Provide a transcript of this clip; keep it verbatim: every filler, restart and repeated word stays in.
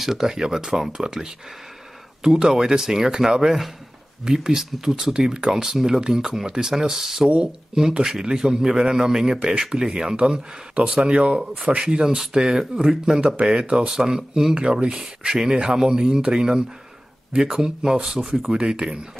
Ist ja der Herbert verantwortlich. Du, der alte Sängerknabe, wie bist denn du zu den ganzen Melodien gekommen? Die sind ja so unterschiedlich und wir werden eine Menge Beispiele hören dann. Da sind ja verschiedenste Rhythmen dabei, da sind unglaublich schöne Harmonien drinnen. Wie kommt man auf so viele gute Ideen?